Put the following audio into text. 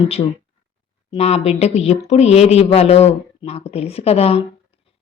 ఉంచు. నా బిడ్డకు ఎప్పుడు ఏది ఇవ్వాలో నాకు తెలుసు కదా.